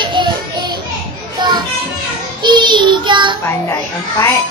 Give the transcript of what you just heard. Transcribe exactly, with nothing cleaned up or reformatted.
E, E, K, tiga. Pandai. Empat.